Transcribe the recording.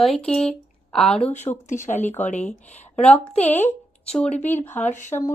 হৃদয়কে আরও শক্তিশালী করে, রক্তে চর্বির ভারসাম্য।